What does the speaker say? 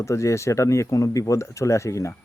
যে সেটা নিয়ে কোনো বিপদ চলে আসে কিনা।